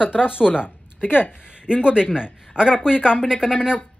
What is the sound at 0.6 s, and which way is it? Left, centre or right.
Speech, left.